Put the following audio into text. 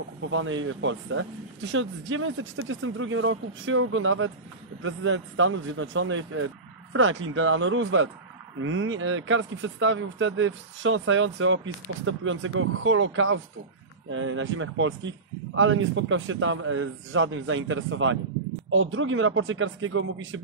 Okupowanej Polsce. W 1942 roku przyjął go nawet prezydent Stanów Zjednoczonych Franklin Delano Roosevelt. Karski przedstawił wtedy wstrząsający opis postępującego Holokaustu na ziemiach polskich, ale nie spotkał się tam z żadnym zainteresowaniem. O drugim raporcie Karskiego mówi się